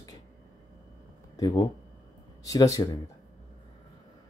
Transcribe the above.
이렇게 되고 C-가 됩니다.